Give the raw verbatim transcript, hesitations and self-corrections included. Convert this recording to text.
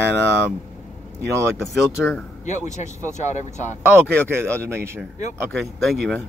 And, um, you know, like the filter? Yeah, we change the filter out every time. Oh, okay, okay. I was just making sure. Yep. Okay, thank you, man.